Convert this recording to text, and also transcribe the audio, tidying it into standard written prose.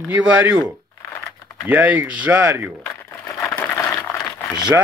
Не варю, я их жарю.